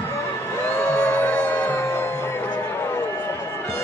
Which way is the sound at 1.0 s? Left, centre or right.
Centre.